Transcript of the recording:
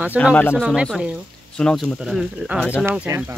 आमाहरूलाई म सुनाउँछु। सुनाउँछु म तर। सुनाउँछ।